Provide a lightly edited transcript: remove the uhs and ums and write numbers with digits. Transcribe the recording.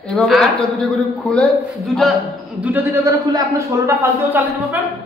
এভাবে একটা দুটো করে খুলে, দুটো দুটো করে খুলে আপনি 16টা ফাল দিয়েও চালিয়ে দিতে পারবেন।